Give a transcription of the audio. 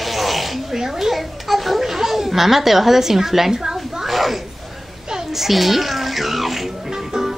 Really? Okay. Mamá, ¿te vas a desinflar? 12 boxes. Thanks, Sí.